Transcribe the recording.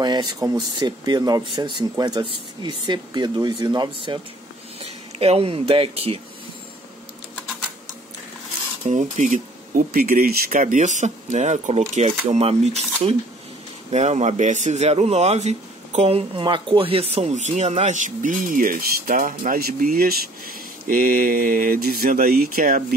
Conhece como CP950 e CP2900. É um deck com upgrade de cabeça, né? Coloquei aqui uma Mitsui, né? Uma BS09 com uma correçãozinha nas bias, tá? Nas bias, dizendo aí que é a